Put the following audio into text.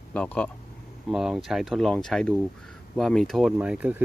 เราก็ มาลองใช้ทดลองใช้ดูว่ามีโทษไหมก็คือ